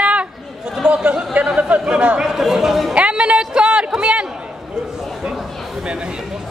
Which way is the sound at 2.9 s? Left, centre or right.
Right.